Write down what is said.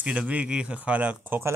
की डब्बी की खाला खोखा।